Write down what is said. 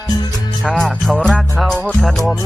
ถ้าเขารักเขาถนอม